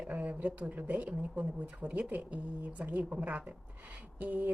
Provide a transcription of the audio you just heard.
Врятують людей, і вони ніколи не будуть хворіти і взагалі помирати. І